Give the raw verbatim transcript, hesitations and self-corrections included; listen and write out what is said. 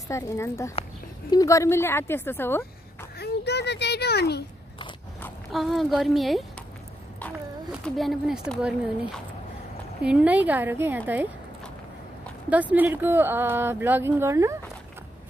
बिस्तारै हिँड नि त। तिमी गर्मीले आत्ति जस्तो छ हो। अनि त्यो त त्यही त हो नि। अँ गर्मी है, यति बिहान पनि यस्तो गर्मी हुने, हिँड्नै गाह्रो के यहाँ त है। दस मिनटको भ्लगिङ गर्न।